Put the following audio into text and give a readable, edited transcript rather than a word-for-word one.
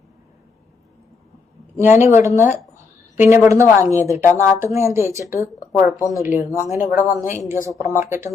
ഞാൻ ഇവിടുന്ന് വാങ്ങിയത് കേട്ടോ. നാട്ടിൽ നിന്ന് ഞാൻ തേച്ചിട്ട് കുഴപ്പമൊന്നുമില്ലായിരുന്നു. അങ്ങനെ ഇവിടെ വന്ന് ഇന്ത്യ സൂപ്പർ മാർക്കറ്റിൽ.